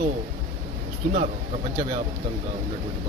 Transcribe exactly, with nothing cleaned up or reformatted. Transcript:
వస్తున్నారు ప్రపంచవ్యాప్తంగా ఉన్నటువంటి.